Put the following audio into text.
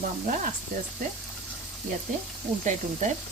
আমরা আস্তে আস্তে ইয়াতে উল্টায় টুল্টায়।